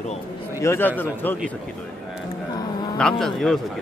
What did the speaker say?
여자들은 저기서 기도해. 남자는 여기서 기도해.